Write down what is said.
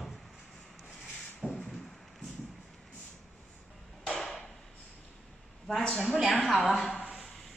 把它全部量好啊。